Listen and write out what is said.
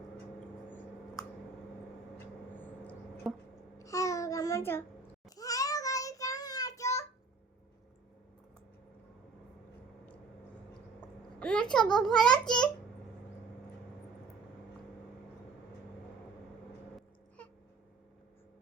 Hello, কেমন আছো? Hello guys, কেমন আছো? আমরা সবাই ভালো আছি।